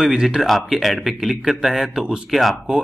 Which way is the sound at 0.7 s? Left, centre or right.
Centre.